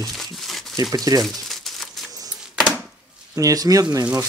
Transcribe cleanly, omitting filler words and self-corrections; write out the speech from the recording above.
И потерялись. У меня есть медные, но